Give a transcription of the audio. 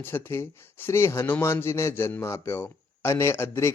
અંશથી શ્રી હનુમાનજીને જન્મ આપ્યો અને અદ્રિ.